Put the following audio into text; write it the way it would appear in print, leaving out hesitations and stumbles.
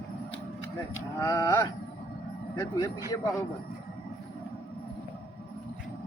લે, હા, લે તું એ પીજે પાછો.